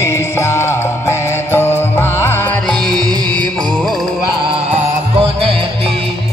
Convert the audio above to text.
श्याम तुम्हारी बुआ कुंती।